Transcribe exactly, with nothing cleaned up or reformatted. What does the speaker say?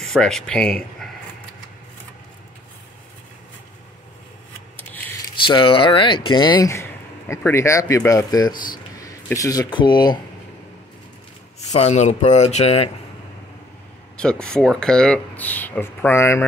Fresh paint. So, all right, gang. I'm pretty happy about this. This is a cool, fun little project. Took four coats of primer.